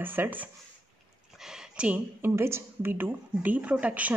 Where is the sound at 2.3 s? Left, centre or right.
Right.